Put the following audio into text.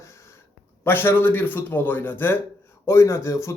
Başarılı bir futbol oynadı. Oynadığı futbol.